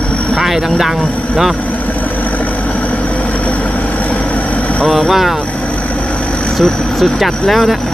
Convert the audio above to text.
ค่ายดังๆเนาะ เขาบอกว่า สุดจัดแล้วนะ